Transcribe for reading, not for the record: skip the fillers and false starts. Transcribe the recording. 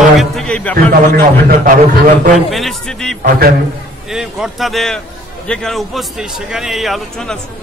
আগের থেকে এই ব্যাপারগুলো অ্যাডমিনিস্ট্রেটিভ আছেন এই কর্তাদের যেখানে উপস্থিত সেখানে এই আলোচনা।